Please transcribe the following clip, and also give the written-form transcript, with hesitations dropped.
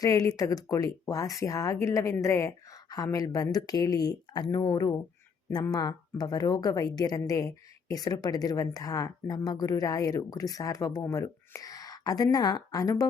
ಹೇಳಿ ತೆಗೆದುಕೊಳ್ಳಿ, ವಾಸಿ ಆಗಿಲ್ಲವೆಂದರೆ ಆಮೇಲೆ ಬಂದು ಕೇಳಿ ಅನ್ನುವರು ನಮ್ಮ ಭವರೋಗ ವೈದ್ಯರೆಂದೇ ಹೆಸರು ಪಡೆದಿರುವಂತಹ ನಮ್ಮ ಗುರುರಾಯರು, ಗುರು ಸಾರ್ವಭೌಮರು. ಅದನ್ನು ಅನುಭವ.